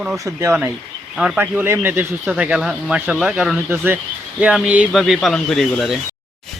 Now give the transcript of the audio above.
কোনো ওষুধ দেওয়া নাই। আমার পাখিগুলো এমনিতে সুস্থ থাকে মাশাআল্লাহ। কারণ হইতেছে আমি এইভাবেই পালন করি এগুলারে।